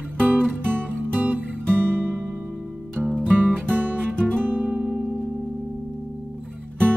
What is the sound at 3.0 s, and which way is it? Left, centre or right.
Music, centre.